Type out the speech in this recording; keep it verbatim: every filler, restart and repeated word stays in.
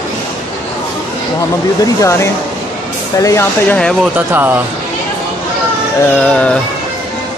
तो हम अभी उधर ही जा रहे हैं। पहले यहाँ पे जो है वो होता था। आ,